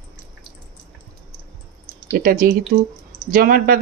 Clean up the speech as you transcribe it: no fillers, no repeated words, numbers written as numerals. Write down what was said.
এটা যেহেতু জমাট বাঁধা।